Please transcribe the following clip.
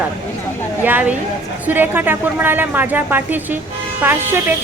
यावेळी सुरेखा ठाकूर म्हणाल्या, माझ्या पाठीशी 500पेक्षा.